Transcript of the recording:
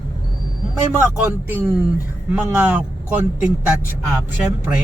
May mga konting touch up, syempre.